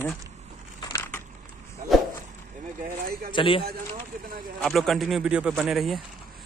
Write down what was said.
चलिए आप लोग कंटिन्यू वीडियो पे बने रहिए।